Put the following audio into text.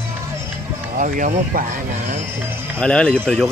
No, íbamos para adelante. Vale, pero yo.